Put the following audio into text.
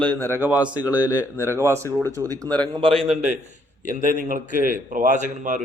നരകവാസികളോട് ചോദിക്കുന്ന രംഗം പറയുന്നുണ്ട്, എന്തേ നിങ്ങൾക്ക് പ്രവാചകന്മാർ